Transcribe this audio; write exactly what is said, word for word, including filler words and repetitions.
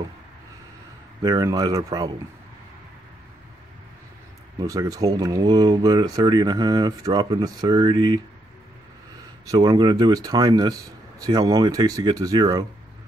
Therein lies our problem. Looks like it's holding a little bit at thirty and a half, dropping to thirty. So what I'm gonna do is time this, see how long it takes to get to zero.